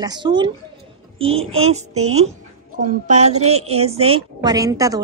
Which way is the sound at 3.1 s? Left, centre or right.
Right.